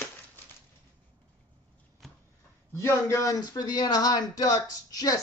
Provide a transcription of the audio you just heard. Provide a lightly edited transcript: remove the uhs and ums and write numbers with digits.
Young Guns for the Anaheim Ducks, Jesse.